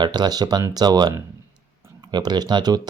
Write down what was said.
1855. या प्रश्नाचे उत्तर.